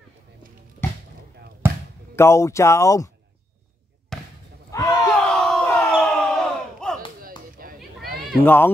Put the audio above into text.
Cầu Trà Ôn. Ngọn.